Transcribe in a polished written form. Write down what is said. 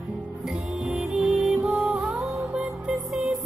तेरी मोहब्बत से।